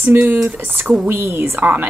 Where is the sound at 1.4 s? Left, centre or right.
Right.